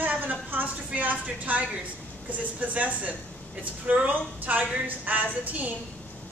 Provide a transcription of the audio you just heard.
Have an apostrophe after Tigers because it's possessive. It's plural, Tigers as a team.